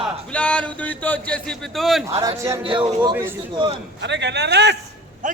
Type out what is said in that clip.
गुलाल उधळीतो जेसीबीतून. आरक्षण घेऊ ओबीसीतून. अरे घेणारच.